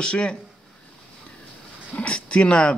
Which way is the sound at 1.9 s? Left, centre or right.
Left.